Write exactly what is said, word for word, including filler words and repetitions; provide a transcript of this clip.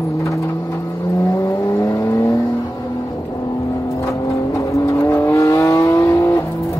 (no speech)